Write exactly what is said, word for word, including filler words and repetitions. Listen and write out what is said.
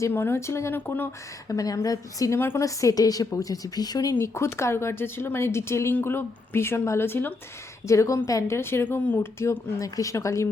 যে মনে হচ্ছিলো যেন কোনো মানে আমরা সিনেমার কোনো সেটে এসে পৌঁছেছি। ভীষণই নিখুঁত কারুকার্য ছিল, মানে ডিটেলিংগুলো ভীষণ ভালো ছিল। যেরকম প্যান্ডেল সেরকম মূর্তিও, কৃষ্ণকালী।